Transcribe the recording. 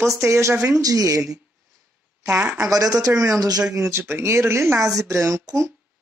Postei, eu já vendi ele, tá? Agora eu tô terminando o joguinho de banheiro lilás e branco.